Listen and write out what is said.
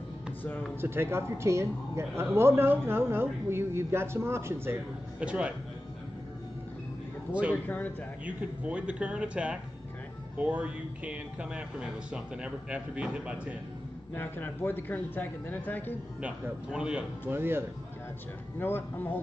So take off your 10. You got, well, no. Well, you've got some options there. That's right. You can void your current attack. You could void the current attack. Okay. Or you can come after me with something after being hit by 10. Now, can I void the current attack and then attack you? No. No. It's one or the other. One or the other. Gotcha. You know what? I'm going to hold